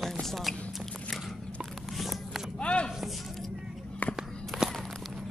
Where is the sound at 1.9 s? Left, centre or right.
Centre.